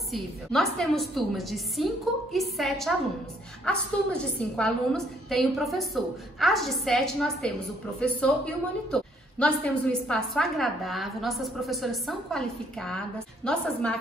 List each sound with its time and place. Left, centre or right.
0.1 s a woman's voice: centre